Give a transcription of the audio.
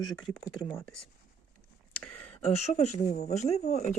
Дуже кріпко триматись. Що важливо? Важливо,